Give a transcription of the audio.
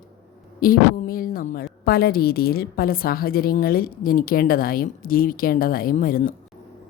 ഈ ഭൂമിയിൽ നമ്മൾ പല രീതിയിൽ പല സാഹചര്യങ്ങളിൽ ജനിക്കേണ്ടതായും ജീവിക്കേണ്ടതായും വരുന്നു.